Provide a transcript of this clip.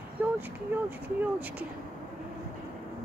Елочки, елочки, елочки.